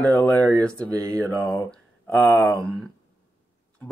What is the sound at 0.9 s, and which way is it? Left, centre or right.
Speech, centre.